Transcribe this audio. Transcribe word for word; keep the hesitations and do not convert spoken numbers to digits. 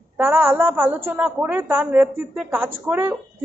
তারা আলাপ আলোচনা করে তার নেতৃত্বে কাজ করে।